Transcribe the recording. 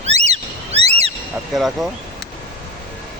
আটকে রাখো।